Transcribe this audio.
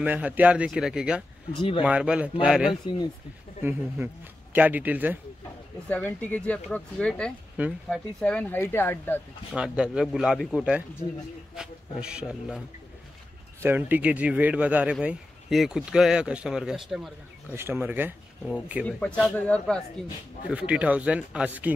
मैं हथियार देख के रखे क्या? जी भाई। मार्बल हथियार है। मार्बल सिंग है इसकी। क्या डिटेल्स है? ये 70 kg approx wait है, 37 हाइट है, 8 दांत है। 8 दांत है, गुलाबी कोट है। जी भाई। माशाल्लाह 70 kg wait बता रहे भाई। ये खुद का है या कस्टमर का? कस्टमर का। कस्टमर का है। ओके भाई। 50,000 रुपये आस्किंग। 50,000 आस्किंग।